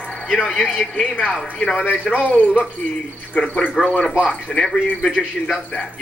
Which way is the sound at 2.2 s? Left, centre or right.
Left.